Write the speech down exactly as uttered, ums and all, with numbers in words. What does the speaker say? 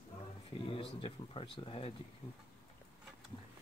If you use the different parts of the head, you can.